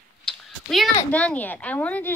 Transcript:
We are not done yet. I wanted to